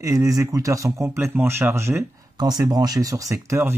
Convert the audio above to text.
Et les écouteurs sont complètement chargés quand c'est branché sur secteur.